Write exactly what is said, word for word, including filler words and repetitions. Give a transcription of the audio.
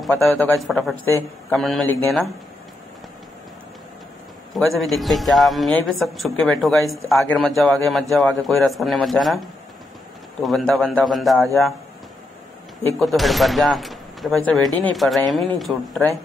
पता हो तो गाइस फटाफट से कमेंट में लिख देना। तो गाइस अभी देखते हैं क्या, हम यहीं पे सब छुप के बैठो गाइस, आगे मत जाओ, आगे मत जाओ, आगे कोई रस करने मत जाना। तो बंदा बंदा बंदा आ जा, एक को तो हेड पर जा। अरे भाई साहब हेड ही नहीं पड़ रहे, एम ही नहीं छूट रहे।